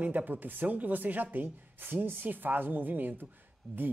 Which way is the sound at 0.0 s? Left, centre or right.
Right.